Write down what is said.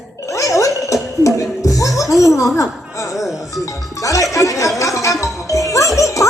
อุ้ยอุ้ย ไม่หอมหรอก เออเอาสิ จับเลยจับจับจับจับ เฮ้ยนี่